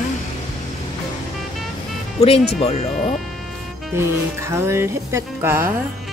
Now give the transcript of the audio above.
오렌지 멀로. 네, 가을 햇볕과.